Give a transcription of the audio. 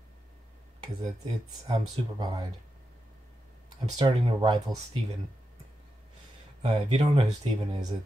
Because I'm super behind. I'm starting to rival Steven. If you don't know who Steven is,